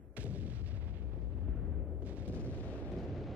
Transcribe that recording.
(no speech)